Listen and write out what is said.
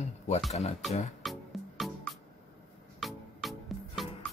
Buatkan aja.